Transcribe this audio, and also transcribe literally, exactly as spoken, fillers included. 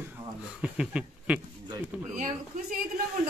ये खुशी इतना।